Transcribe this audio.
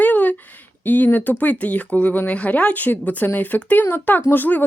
І не топити їх, коли вони гарячі, бо це неефективно. Так, можливо,